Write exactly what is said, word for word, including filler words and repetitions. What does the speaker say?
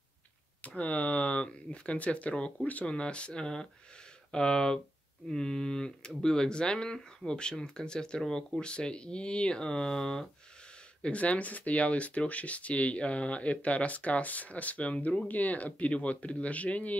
В конце второго курса у нас был экзамен, в общем, в конце второго курса, и экзамен состоял из трех частей. Это рассказ о своем друге, перевод предложений.